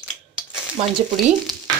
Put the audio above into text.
மஞ்சப்பொடி,